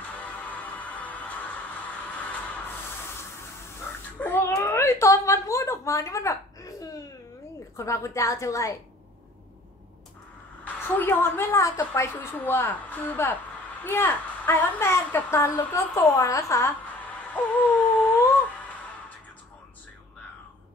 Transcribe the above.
โอ้ยตอนมันพูดออกมานี่มันแบบ คนพระคุณเจ้าช่วย เขาย้อนเวลากลับไปชัวร์ๆคือแบบเนี่ยไอออนแมนกับตันแล้วก็ตัวนะคะ โอ้โห Tickets on sale now.